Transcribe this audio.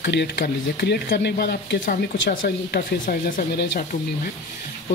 Create कर लीजिए। Create करने के बाद आपके सामने कुछ ऐसा इंटरफेस है जैसा मेरे चार्ट नेम है।